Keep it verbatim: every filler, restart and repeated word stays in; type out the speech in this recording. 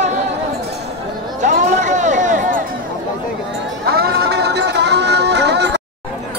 যাব লাগে, কাৰণ আমি এতিয়া ডাঙৰ।